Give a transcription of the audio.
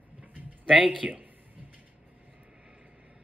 Thank you.